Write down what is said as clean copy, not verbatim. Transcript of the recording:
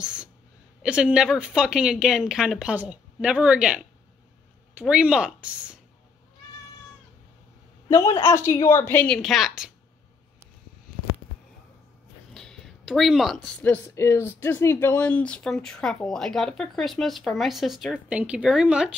It's a never fucking again kind of puzzle. Never again. 3 months. No one asked you your opinion, cat. 3 months. This is Disney Villains from Trefl. I got it for Christmas from my sister. Thank you very much.